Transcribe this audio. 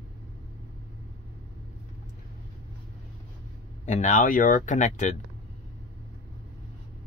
And now you're connected.